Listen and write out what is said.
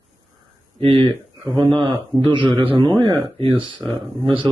І вона дуже резонує із